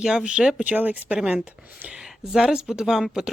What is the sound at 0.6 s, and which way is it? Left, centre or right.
Speech, right.